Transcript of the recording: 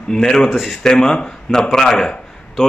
Нервната система на прага.